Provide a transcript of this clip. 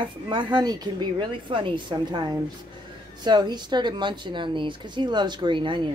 My honey can be really funny sometimes. So he started munching on these because he loves green onions.